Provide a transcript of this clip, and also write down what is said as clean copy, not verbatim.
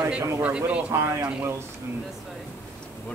We're a little high on Wilson. This way.